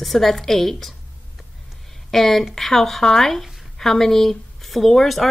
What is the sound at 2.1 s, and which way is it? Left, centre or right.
Speech, centre.